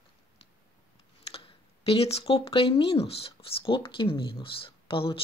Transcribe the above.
Перед скобкой минус, в скобке минус.